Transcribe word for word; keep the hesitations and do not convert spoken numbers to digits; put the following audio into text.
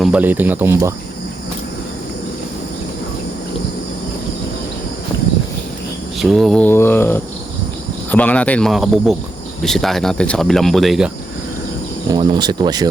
Ng baliting na tumba. So, uh, abangan natin mga kabubog. Bisitahin natin sa kabilang bodega kung anong sitwasyon.